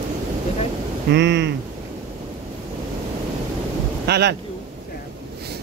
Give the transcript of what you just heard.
હા, લાલ.